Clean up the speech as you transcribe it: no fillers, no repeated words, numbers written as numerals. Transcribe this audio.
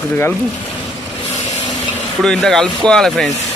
ఇది కలుపు. ఇప్పుడు ఇంత కలుపుకోవాలి ఫ్రెండ్స్.